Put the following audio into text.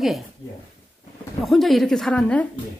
예. 혼자 이렇게 살았네? 예.